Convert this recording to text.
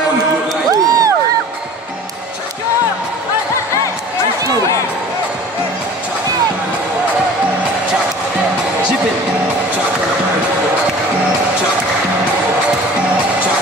Let's go. Jipin.